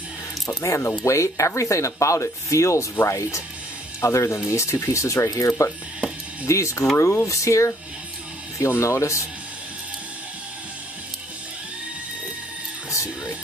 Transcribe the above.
But man, the weight, everything about it feels right, other than these two pieces right here. But these grooves here, if you'll notice, let's see right